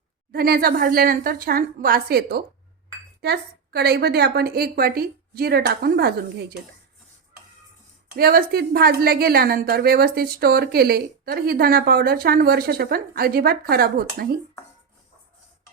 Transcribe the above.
धन्याचा भाजल्यानंतर छान वास येतो. त्याच कढईमध्ये आपण एक वाटी जिरं टाकून भाजून घ्यायचे. व्यवस्थित भाजल्या गेल्यानंतर व्यवस्थित स्टोअर केले तर ही धना पावडर छान वर्ष पण अजिबात खराब होत नाही.